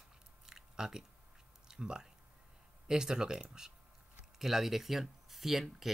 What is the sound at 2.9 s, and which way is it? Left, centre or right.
Speech, centre.